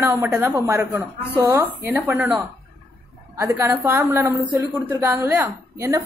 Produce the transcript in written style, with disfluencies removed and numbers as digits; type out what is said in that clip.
மட்டும் தான் இப்போ மறக்கணும். ஸோ என்ன பண்ணணும்? அதுக்கான ஃபார்முலா நம்மளுக்கு சொல்லி கொடுத்துருக்காங்க இல்லையா? என்ன?